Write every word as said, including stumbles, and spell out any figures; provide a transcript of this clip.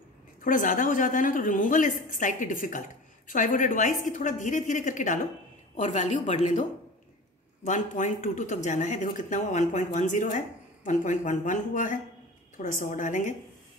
थोड़ा ज़्यादा हो जाता है ना तो removal is slightly difficult. So I would advise कि थोड़ा धीरे धीरे करके डालो और वैल्यू बढ़ने दो। One point two to तक जाना है। देखो कितना हुआ, one point one zero है, one point one one हुआ है। थोड़ा सा और डालेंगे।